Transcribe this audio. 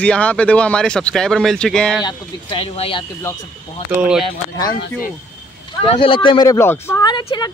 यहाँ पे देखो हमारे सब्सक्राइबर मिल चुके हैं। आपको बिग फैन हूँ भाई, आपके ब्लॉग सब बहुत तो बढ़िया है, बहुत thank you. कैसे लगते हैं मेरे ब्लॉग्स? बहुत अच्छे लगते।